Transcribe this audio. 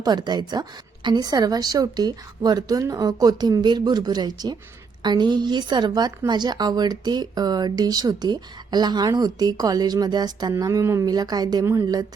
परतायचं आणि सर्वात शेवटी वरतून कोथिंबीर भुरभुरायची. आणि ही सर्वात माझी आवडती डिश होती. लहान होती, कॉलेजमध्ये असताना मी मम्मीला काय दे म्हणलं.